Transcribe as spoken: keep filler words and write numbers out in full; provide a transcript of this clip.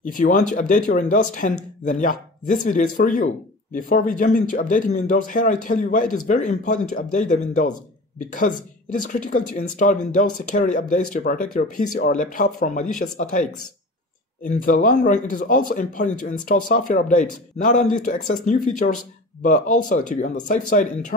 If you want to update your Windows ten, then yeah, this video is for you. Before we jump into updating Windows, here I tell you why it is very important to update the Windows. Because it is critical to install Windows security updates to protect your P C or laptop from malicious attacks. In the long run, it is also important to install software updates, not only to access new features, but also to be on the safe side in terms